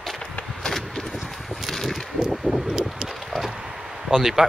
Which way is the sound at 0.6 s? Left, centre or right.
Centre.